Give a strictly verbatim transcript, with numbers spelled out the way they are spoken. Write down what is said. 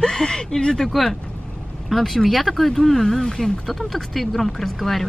И все такое. В общем, я такая думаю, ну, блин, кто там так стоит, громко разговаривает?